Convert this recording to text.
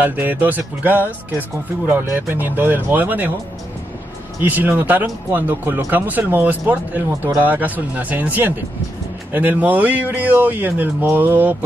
De 12 pulgadas, que es configurable dependiendo del modo de manejo. Y si lo notaron, cuando colocamos el modo Sport, el motor a gasolina se enciende. En el modo híbrido y en el modo